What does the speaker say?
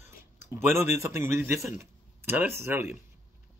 Bueno did something really different. Not necessarily.